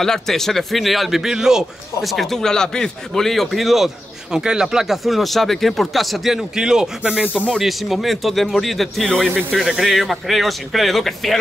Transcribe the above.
El arte se define al vivirlo. Escritura, lápiz, bolío, pido. Aunque en la placa azul no sabe quién por casa tiene un kilo. Memento mori, sin momento de morir de estilo. Invento y recreo, más creo, sin credo que el cielo.